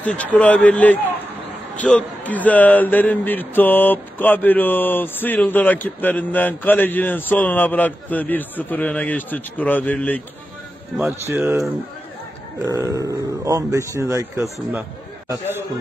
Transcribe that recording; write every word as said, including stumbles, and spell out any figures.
Çukurova Birlik çok güzel derin bir top. Kabiru sıyrıldı rakiplerinden, kalecinin soluna bıraktı. bir sıfır öne geçti Çukurova Birlik maçın on beşinci dakikasında.